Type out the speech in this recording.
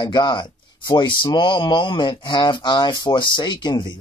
God. For a small moment have I forsaken thee.